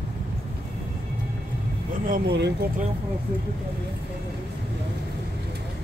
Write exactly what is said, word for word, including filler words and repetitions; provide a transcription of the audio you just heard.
Oi, meu amor, eu encontrei um francês italiano para você.